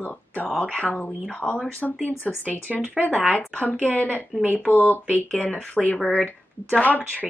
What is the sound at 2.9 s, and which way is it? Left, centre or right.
Speech, left.